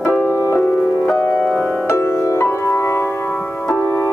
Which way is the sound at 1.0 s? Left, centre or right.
Left.